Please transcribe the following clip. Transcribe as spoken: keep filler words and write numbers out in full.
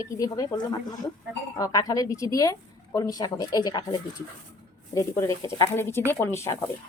কি দিয়ে হবে বললো মাত্র মাত্র? ও, কাঁঠালের বিচি দিয়ে কলমি শাক হবে। এই যে কাঁঠালের বিচি রেডি করে রেখেছে, কাঁঠালের বিচি দিয়ে কলমি শাক হবে।